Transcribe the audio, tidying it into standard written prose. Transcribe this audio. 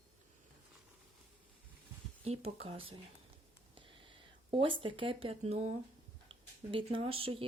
І показую. Ось таке п'ятно від нашої.